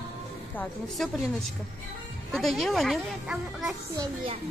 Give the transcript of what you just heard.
Так, ну все, Полиночка. Ты доела, нет? Там растение.